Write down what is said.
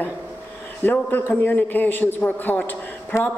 Local communications were cut.